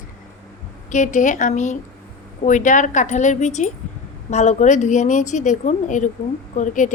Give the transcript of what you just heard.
কেটে আমি কইডার কাঁঠালের বিচি ভালো করে ধুয়ে নিয়েছি। দেখুন এরকম করে কেটে।